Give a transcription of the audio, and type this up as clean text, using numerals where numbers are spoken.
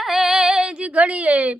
જ ઘડીએ.